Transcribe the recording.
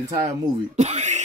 Entire movie.